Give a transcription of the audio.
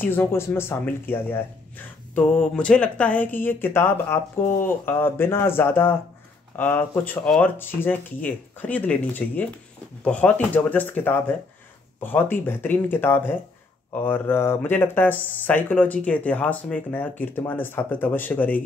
चीज़ों को इसमें शामिल किया गया है। तो मुझे लगता है कि ये किताब आपको बिना ज़्यादा कुछ और चीज़ें किए ख़रीद लेनी चाहिए। बहुत ही ज़बरदस्त किताब है, बहुत ही बेहतरीन किताब है और मुझे लगता है साइकोलॉजी के इतिहास में एक नया कीर्तिमान स्थापित अवश्य करेगी।